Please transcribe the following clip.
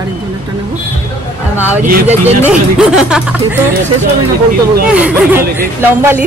বাড়ির জন্য একটা নেবো। আর মা বাড়ির দিদার জন্য। লম্বা।